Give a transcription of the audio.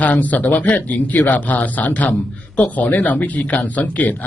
ทางสัตวแพทย์หญิงจิราภาสารธรรม ก็ขอแนะนำวิธีการสังเกต